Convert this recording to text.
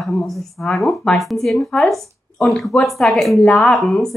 Muss ich sagen. Meistens jedenfalls. Und Geburtstage im Laden